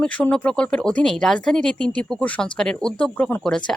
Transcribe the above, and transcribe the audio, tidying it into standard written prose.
0 প্রকল্পের অধীনেই রাজধানীর এই তিনটি পুকুর সংস্কারের উদ্যোগ গ্রহণ করেছে।